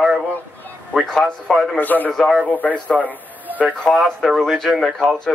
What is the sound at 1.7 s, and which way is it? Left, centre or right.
Speech, left.